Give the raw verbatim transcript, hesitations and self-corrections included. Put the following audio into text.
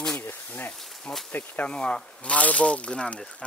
にですね、持ってきたのはマルボーグなんですが。